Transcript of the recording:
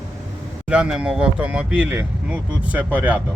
Глянемо в автомобілі, ну, тут все порядок.